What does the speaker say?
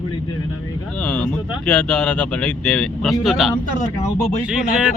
ಇದ್ದೇವೆ ನಾವೀಗ. ಮುಖ್ಯ ದ್ವಾರದ ಬಳಿ ಇದ್ದೇವೆ ಪ್ರಸ್ತುತ. ಒಬ್ಬ ಬೈಕ್. ಶ್ರೀ.